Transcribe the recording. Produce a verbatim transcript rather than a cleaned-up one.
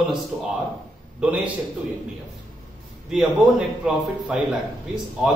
Bonus to R, donation to N D F. The above net profit five lakh rupees. All.